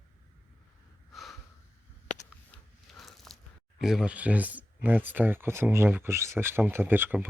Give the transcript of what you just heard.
I zobaczcie, nawet stare koce można wykorzystać. Tam ta beczka była.